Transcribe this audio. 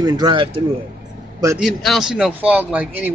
Even drive through it. But I don't see no fog like anywhere.